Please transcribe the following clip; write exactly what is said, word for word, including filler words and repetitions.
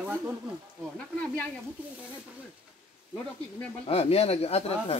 Oh, nak na miya ya butuh ko na pernah. Lodok ki miya balik. Ah, miya nag atra.